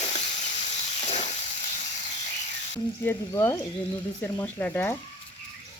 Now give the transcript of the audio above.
দিয়ে দিব এই যে নুডলসের মশলাটা।